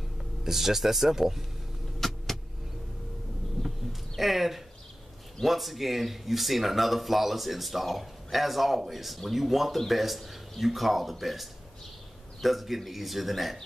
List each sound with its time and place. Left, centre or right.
0.4 s speech: centre
2.0 s vehicle: centre
3.6 s bird: centre
4.2 s speech: centre